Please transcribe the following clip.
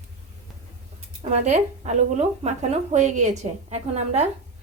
আমাদের আলুগুলো মাখানো হয়ে গিয়েছে। এখন আমরা